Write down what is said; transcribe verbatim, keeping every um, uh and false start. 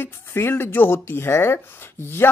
Field जो होती है यह।